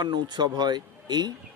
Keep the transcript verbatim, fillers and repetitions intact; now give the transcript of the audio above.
উৎসব হয় এই।